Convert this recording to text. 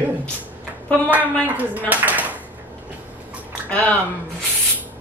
Put more on mine because no.